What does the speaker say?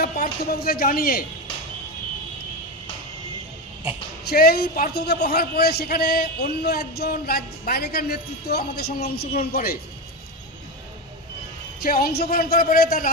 পার্থবাবুকে জানিয়ে সেই পার্থকে বহার পরে সেখানে অন্য একজন বাইরেকার নেতৃত্ব আমাদের সঙ্গে অংশগ্রহণ করে। সে অংশগ্রহণ করার পরে তার।